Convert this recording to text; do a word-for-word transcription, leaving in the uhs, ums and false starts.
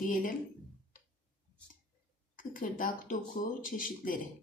Diyelim. Kıkırdak doku çeşitleri.